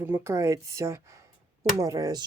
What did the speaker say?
Вимикається у мережу.